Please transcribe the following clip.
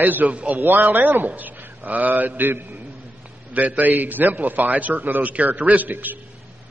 Of wild animals, that they exemplified certain of those characteristics.